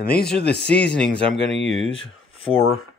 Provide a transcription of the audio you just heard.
And these are the seasonings I'm going to use for